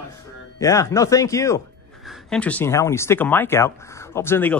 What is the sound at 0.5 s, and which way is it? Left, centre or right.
Speech, centre.